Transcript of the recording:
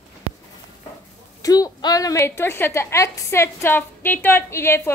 Two Ultimate at the exit of Detroit.